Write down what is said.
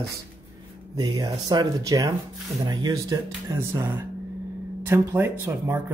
As the side of the jamb, and then I used it as a template, so I've marked.